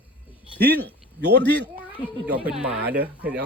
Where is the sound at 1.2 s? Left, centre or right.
Right.